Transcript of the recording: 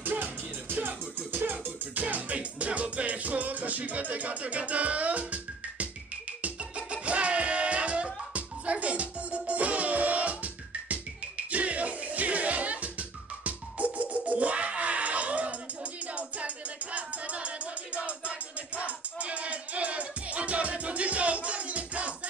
Get up, quick, quick, quick, quick, quick, Ain't never bad score, 'cause she got the, got the, got the. Hey! Surfing. Yeah, yeah. Wow! I thought I told you don't talk to the cops. I thought I told you don't talk to the cops. I thought I told you don't talk to the cops.